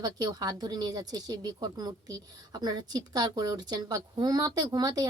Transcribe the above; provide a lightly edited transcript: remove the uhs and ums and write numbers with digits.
বা কেউ হাত ধরে নিয়ে যাচ্ছে সেই বিকট মূর্তি, আপনারা চিৎকার করে উঠেছেন, বা ঘুমাতে ঘুমাতেই।